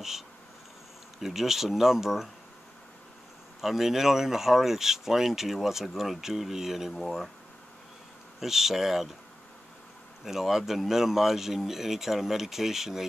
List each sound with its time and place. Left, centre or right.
1.2 s speech: centre
3.6 s speech: centre
8.4 s speech: centre
10.2 s speech: centre